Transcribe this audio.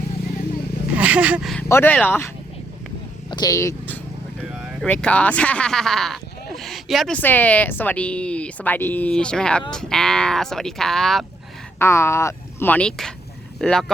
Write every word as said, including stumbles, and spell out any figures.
โอ้ด้วยเหรอ โอเค Record. You have to say สวัสดี สบายดีใช่ไหมครับ อ่า สวัสดีครับอ่าหมอนิก แล้วก็